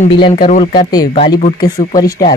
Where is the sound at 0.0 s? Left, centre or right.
Left.